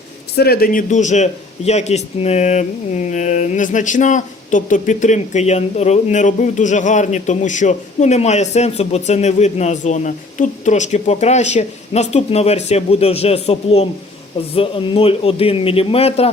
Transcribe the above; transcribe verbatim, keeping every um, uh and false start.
Всередині дуже якість не, м, незначна, тобто підтримки я ро- не робив дуже гарні, тому що, ну, немає сенсу, бо це не видна зона. Тут трошки покраще. Наступна версія буде вже соплом з нуль цілих одна десята міліметра.